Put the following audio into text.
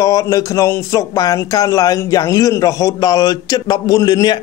នៅក្នុងស្រុកបានកើនឡើងយ៉ាងលឿនរហូតដល់ជិត14លាននាក់។